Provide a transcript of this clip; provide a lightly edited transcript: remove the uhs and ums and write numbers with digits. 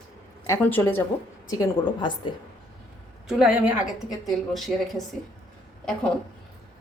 এখন চলে যাব চিকেনগুলো ভাজতে। চুলায় আমি আগে থেকে তেল বসিয়ে রেখেছি। এখন